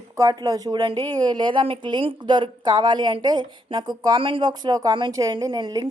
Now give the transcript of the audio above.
ఫ్లిప్కార్ట్లో చూడండి. లేదా మీకు లింక్ కావాలి అంటే నాకు కామెంట్ బాక్స్లో కామెంట్ చేయండి, నేను లింక్.